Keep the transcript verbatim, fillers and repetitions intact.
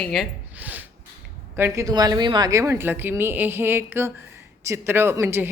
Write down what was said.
नाही आहे, कारण की तुम्हाला मी मागे म्हटलं की मी हे एक चित्र म्हणजे.